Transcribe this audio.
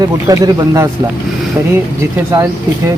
गुटखा जरी बंद असला तरी जिथे जाल तिथे.